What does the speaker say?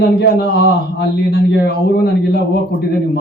ನನಗೆ ಅಲ್ಲಿ ನನಗೆ ಅವರು ನನಗೆಲ್ಲ ಹೂವು ಕೊಟ್ಟಿದ್ದೆ ನೀವು.